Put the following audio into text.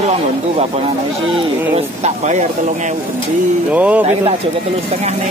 Nggonku babon anak iki, terus tak bayar 3.000 genti. Oh, tak jogo 3,5 nih.